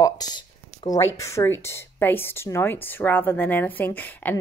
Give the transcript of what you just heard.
Grapefruit based notes rather than anything. And